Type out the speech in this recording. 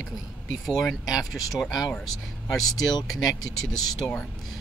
Before and after store hours are still connected to the store.